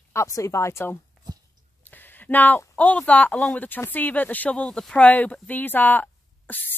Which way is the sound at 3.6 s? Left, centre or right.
Left.